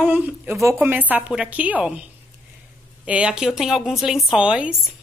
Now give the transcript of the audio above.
Eu vou começar por aqui, ó. Aqui eu tenho alguns lençóis.